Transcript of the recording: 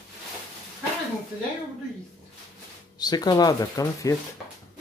Яка разниця, я його буду їсти. Шоколада, конфет.